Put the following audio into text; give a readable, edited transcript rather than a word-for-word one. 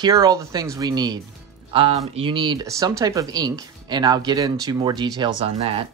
Here are all the things we need. You need some type of ink, and I'll get into more details on that.